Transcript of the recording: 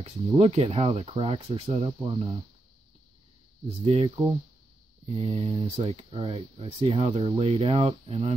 And you look at how the cracks are set up on this vehicle, and it's like, all right, I see how they're laid out, and